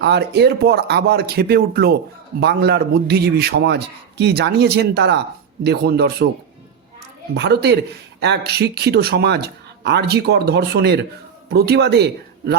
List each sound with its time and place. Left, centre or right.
0.0 s a man's voice: right
7.3 s a man's voice: right